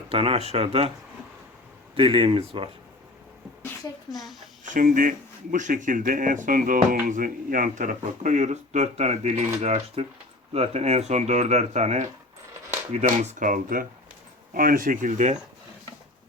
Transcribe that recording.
Tane aşağıda deliğimiz var. Çekme. Şimdi bu şekilde en son dolabımızı yan tarafa koyuyoruz. 4 tane deliğini de açtık. Zaten en son 4'er tane vidamız kaldı. Aynı şekilde.